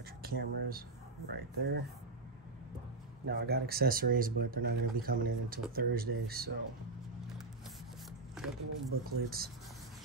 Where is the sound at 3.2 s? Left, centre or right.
Right.